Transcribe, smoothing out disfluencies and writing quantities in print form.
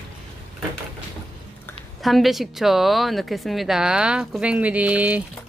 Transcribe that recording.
담배식초 넣겠습니다. 900ml.